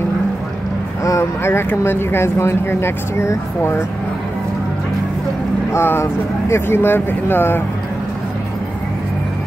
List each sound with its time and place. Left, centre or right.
1.4 s speech: left
5.7 s speech: left